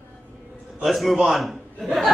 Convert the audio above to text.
Let's move on.